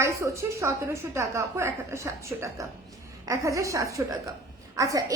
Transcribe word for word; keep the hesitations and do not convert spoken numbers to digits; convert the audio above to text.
Price হচ্ছে সতেরোশো টাকা আপু, এক হাজার সাতশো টাকা, এক হাজার সাতশো টাকা। আচ্ছা।